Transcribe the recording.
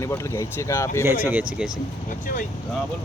Bottle घ्यायची का? घ्यायचे, घ्यायचे, घ्यायचे. हा, बोल.